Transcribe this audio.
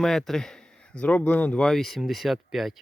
Метри. Зроблено 2,85.